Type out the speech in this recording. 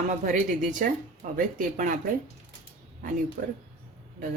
આમાં ભરી દીધી છે. હવે તે પણ આપણે આની ઉપર.